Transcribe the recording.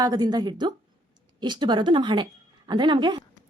ಭಾಗದಿಂದ ಹಿಡಿದು ಇಷ್ಟು ಬರೋದು ನಮ್ಮ ಹಣೆ. ಅಂದರೆ ನಮಗೆ.